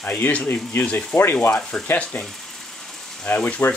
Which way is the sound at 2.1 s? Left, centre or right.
Left.